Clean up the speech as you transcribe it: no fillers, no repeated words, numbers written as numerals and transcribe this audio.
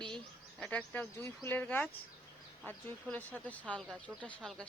এটা একটা জুঁই ফুলের গাছ, আর জুঁই ফুলের সাথে শাল গাছ, ওটা শাল গাছ।